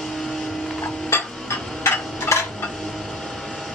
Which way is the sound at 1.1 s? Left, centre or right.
Left.